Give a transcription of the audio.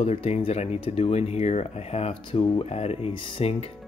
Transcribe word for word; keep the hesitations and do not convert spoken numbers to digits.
Other things that I need to do in here, I have to add a sink.